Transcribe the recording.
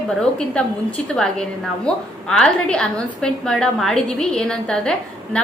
ಬರೋಕ್ಕಿಂತ ಮುಂಚಿತವಾಗೇನೆ ನಾವು already announcement ಮಾಡಿದೀವಿ. ಏನಂತಂದ್ರೆ,